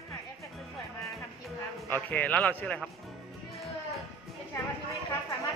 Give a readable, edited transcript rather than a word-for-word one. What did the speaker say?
หาเอฟเฟกต์สวยๆมาทำคลิปครับ โอเค แล้วเราชื่ออะไรครับ ชื่อเด็กชายวัฒนวิทย์ครับสามารถ